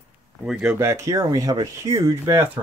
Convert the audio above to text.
We go back here and we have a huge bathroom.